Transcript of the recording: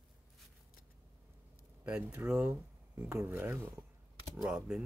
Pedro Guerrero, Robin.